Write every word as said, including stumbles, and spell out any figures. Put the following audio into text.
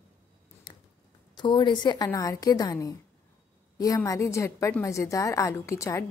थोड़े से अनार के दाने। ये हमारी झटपट मज़ेदार आलू की चाट।